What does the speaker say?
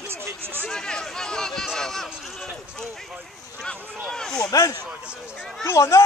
Go on then! Go on then!